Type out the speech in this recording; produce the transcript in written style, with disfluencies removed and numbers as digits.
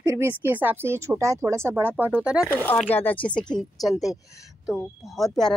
फिर भी इसके हिसाब से ये छोटा है, थोड़ा सा बड़ा पॉट होता ना तो और ज़्यादा अच्छे से खिल चलते। तो बहुत प्यारा।